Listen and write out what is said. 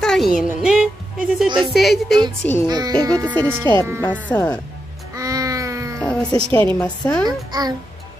Tá indo, né? Mas você tá cheio de dentinho. Pergunta se eles querem maçã. Ah, vocês querem maçã?